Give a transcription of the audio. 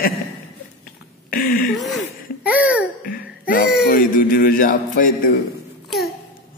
Apa itu dulu, siapa itu?